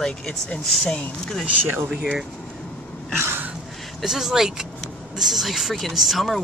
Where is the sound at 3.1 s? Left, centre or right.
Right.